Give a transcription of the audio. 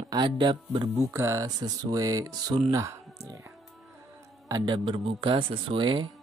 Adab berbuka sesuai sunnah. Ya. Adab berbuka sesuai